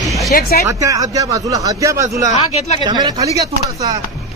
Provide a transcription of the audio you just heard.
शेख साहेब. हात घ्या, हात घ्या बाजूला, हात घ्या बाजूला. हा, घेतला, घेतला. कॅमेरा खाली घ्या थोडासा.